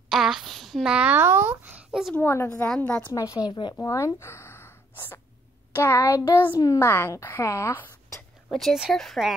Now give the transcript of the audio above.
Aphmau is one of them. That's my favorite one. Sky Does Minecraft, which is her friend.